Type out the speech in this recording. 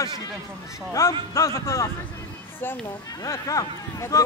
Come, down the class. Ze mną. Yeah, come.